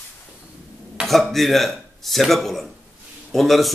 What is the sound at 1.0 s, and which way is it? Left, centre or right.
A man's voice, centre.